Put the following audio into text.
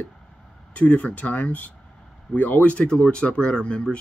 Two different times. We always take the Lord's Supper at our members'